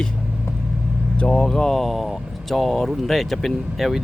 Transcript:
จอก็ จอรุ่นแรกจะเป็น LED.